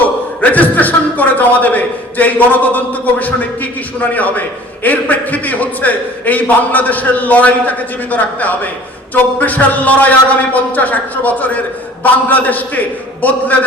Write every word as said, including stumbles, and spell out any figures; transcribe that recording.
Registration করে জমা দেবে যে এই গণতদন্ত কমিশনে কি কি শুনানি হবে। এর প্রেক্ষিতেই হচ্ছে এই বাংলাদেশের লড়াইটাকে জীবিত রাখতে হবে। চব্বিশের লড়াই আগামী পঞ্চাশ একশো বছরের বাংলাদেশকে বদলে।